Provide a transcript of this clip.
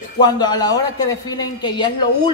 Cuando a la hora que desfilen, que ya es lo último.